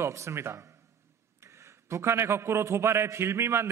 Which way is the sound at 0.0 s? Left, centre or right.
Right.